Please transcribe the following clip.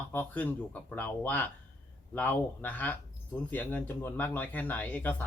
ก็ขึ้นอยู่กับเราว่า เรานะฮะสูญเสียเงินจำนวนมากน้อยแค่ไหนเอกสาร